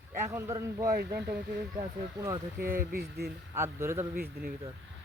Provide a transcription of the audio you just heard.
এখন ধরেন বয়স ধরেন টমেটোর গাছে 15 থেকে 20 দিন, আর ধরে যাবে 20 দিনের ভিতর।